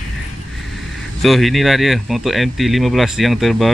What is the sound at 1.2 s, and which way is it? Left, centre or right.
Speech, centre.